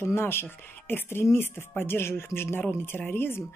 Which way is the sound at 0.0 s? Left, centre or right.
Left.